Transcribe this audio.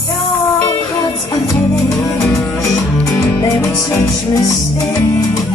Your hearts are finished. They make such mistakes.